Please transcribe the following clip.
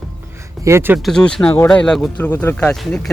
ఏ చెట్టు చూసినా కూడా ఇలా గుత్తులు గుత్తులు కాసింది.